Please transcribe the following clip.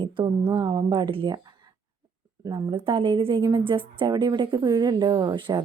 മേത്തൊന്നും ആവാൻ പാടില്ല. നമ്മൾ തലയിൽ തേക്കുമ്പോൾ ജസ്റ്റ് അവിടെ ഇവിടെയൊക്കെ വീഴുമല്ലോ, പക്ഷെ.